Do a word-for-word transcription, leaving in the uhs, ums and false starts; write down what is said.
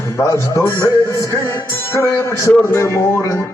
Наш Донецький Крим, Чорне море.